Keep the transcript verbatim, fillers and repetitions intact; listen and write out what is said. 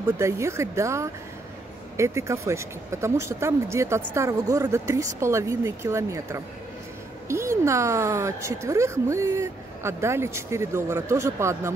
Доехать до этой кафешки, потому что там где-то от старого города три с половиной километра. И на четверых мы отдали четыре доллара, тоже по одному.